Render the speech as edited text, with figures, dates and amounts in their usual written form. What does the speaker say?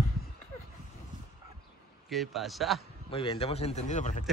¿Qué pasa? Muy bien, te hemos entendido perfectamente.